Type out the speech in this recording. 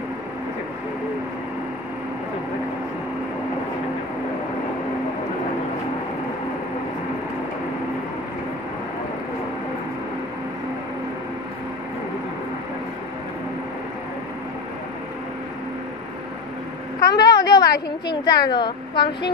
旁边有600型进站了，往新。